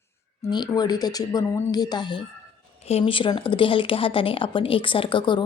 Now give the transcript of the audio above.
मी वडी त्याची बनवून घेत आहे. हे मिश्रण अगदी हलक्या हाताने आपण एकसारखं करून.